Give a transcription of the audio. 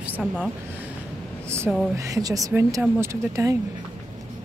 Summer, so it's just winter most of the time.